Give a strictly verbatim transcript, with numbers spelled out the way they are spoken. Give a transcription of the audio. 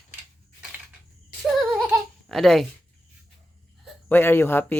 Aday. Why are you happy?